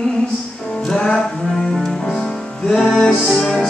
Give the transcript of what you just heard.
That brings this.